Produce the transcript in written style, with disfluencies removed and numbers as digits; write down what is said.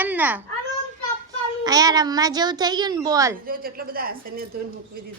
એમ ને અહીંયા રમવા જેવું થઈ ગયું ને બોલ. જો કેટલા બધા આસને ધોઈને મૂકવી દીધા.